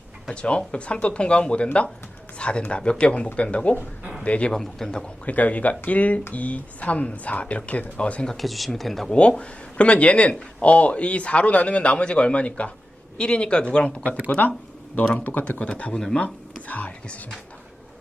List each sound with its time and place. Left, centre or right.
0.3 s a man's voice: left
4.5 s a man's voice: centre
5.2 s speech: left
8.3 s speech: centre
9.4 s speech: left